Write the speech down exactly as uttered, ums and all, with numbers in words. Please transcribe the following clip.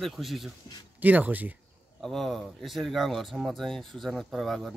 खुसी छु। किन खुसी? अब यसरी गाउँघरसम्म चाहिँ सूचना प्रवाह गर्ने।